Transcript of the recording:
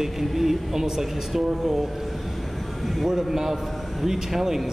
They can be almost like historical word-of-mouth retellings.